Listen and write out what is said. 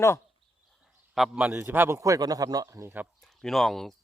เนาะ ครับมันสิพาเบิ่งควายก่อนเนาะครับเนาะนี่ครับพี่น้อง